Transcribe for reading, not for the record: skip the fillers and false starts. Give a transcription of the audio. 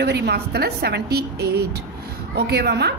பிப்ரவரி மாதத்தில் 78. ஓகேவாம்மா?